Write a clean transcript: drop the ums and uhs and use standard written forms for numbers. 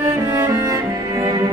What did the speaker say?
(no speech)